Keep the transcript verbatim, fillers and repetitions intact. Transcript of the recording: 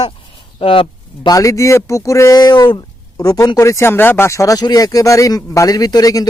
আহ, বালি দিয়ে পুকুরেও রোপণ করেছি আমরা, বা সরাসরি একেবারেই বালির ভিতরে কিন্তু।